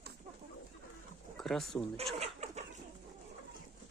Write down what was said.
Красунечка.